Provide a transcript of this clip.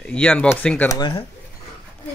ये अनबॉक्सिंग कर रहे हैं।